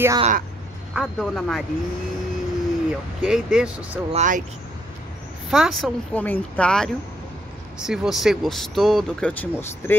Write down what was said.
A Dona Maria, ok? Deixa o seu like, faça um comentário se você gostou do que eu te mostrei.